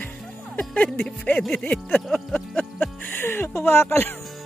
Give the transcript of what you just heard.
Hindi pwede dito. Kumakal.